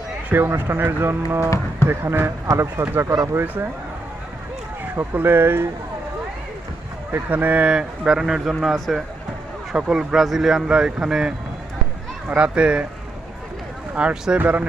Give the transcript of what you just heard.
সে অনুষ্ঠানের জন্য এখানে আলোকসজ্জা করা হয়েছে। সকলেই এখানে বেড়ানোর জন্য আছে। সকল ব্রাজিলিয়ানরা এখানে রাতে আসছে বেড়ানোর।